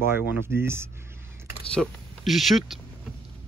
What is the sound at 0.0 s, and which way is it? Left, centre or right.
Speech, centre.